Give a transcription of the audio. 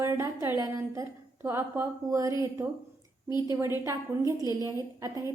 वडा तळल्यानंतर तो आपोआप वर येतो. मी ते वडे टाकून घेतलेले आहेत. आता हे.